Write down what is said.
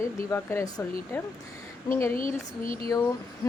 திவாகரை சொல்லிவிட்டு நீங்கள் reels video.